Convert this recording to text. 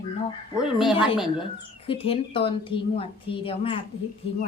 เนาะ อุ้ยแม่พันแม่นเลย คือเห็นตอนที่งวดที่เดียวมาที่งวด